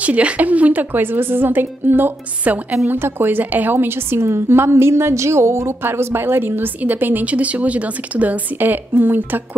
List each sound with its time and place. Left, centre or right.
0.0 s a woman's voice: right
0.9 s a woman's voice: right
2.4 s a woman's voice: right
2.9 s a woman's voice: right
7.2 s speech: right
8.5 s a woman's voice: right